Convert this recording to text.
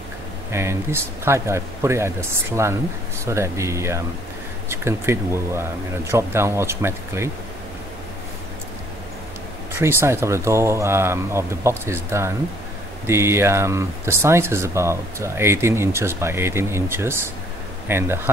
And this pipe, I put it at the slant so that the chicken feet will drop down automatically. Three sides of the door of the box is done. The size is about 18 inches by 18 inches, and the height